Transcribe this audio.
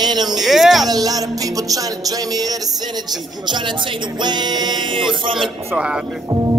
Enemies. Yeah. Got a lot of people trying to drain me of this energy, trying to take away from it. I'm so happy.